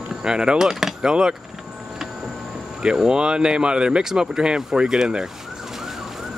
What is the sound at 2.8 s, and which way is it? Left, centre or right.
Speech, centre.